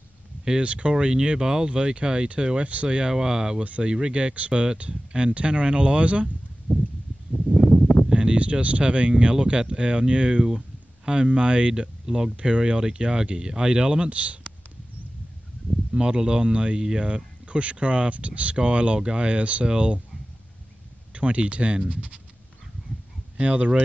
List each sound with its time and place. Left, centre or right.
0.5 s speech: right
8.1 s a sound: right
8.4 s speech: right
15.9 s speech: right
21.1 s speech: right
23.3 s speech: right